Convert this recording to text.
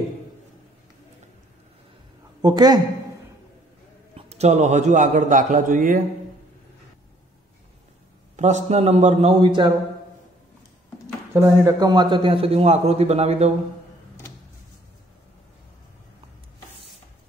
Okay, ચલો હજુ આગળ દાખલા જોઈએ. પ્રશ્ન નંબર 9 વિચારો. ચલો એની રકમ વાંચો, ત્યાં સુધી હું આકૃતિ બનાવી દઉં.